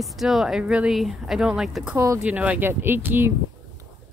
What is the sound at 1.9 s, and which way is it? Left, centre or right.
Speech, right.